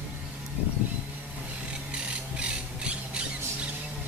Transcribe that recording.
(no speech)